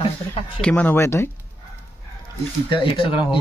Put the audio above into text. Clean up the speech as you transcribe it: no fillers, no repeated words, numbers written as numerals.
কিমান হ'ব এটাই? 100 গ্ৰাম হ'ব।